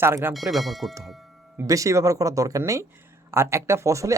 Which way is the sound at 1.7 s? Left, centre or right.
Right.